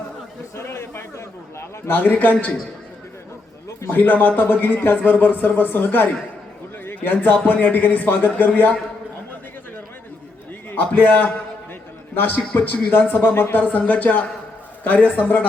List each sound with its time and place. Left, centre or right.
0.5 s a sound: left
1.9 s a man's voice: left
3.8 s speech: left
10.7 s a man's voice: left